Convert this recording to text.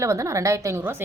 வந்து நான் 2500 ரூவா.